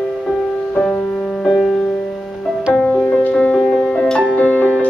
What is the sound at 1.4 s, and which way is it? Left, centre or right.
Music, centre.